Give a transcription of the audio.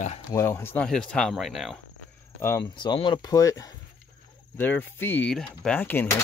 Yeah, well, it's not his time right now. So I'm going to put their feed back in here.